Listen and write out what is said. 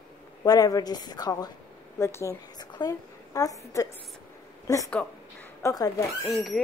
Whatever this is called. Looking as clean as this. Let's go. Okay, the ingredients.